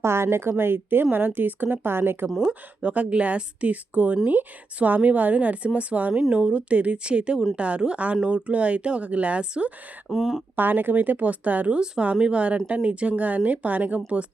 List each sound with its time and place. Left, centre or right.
0.0 s a woman's voice: right
2.5 s speech: right
10.1 s speech: centre
10.5 s speech: right